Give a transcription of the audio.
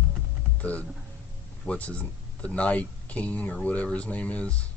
The Night King or whatever his name is.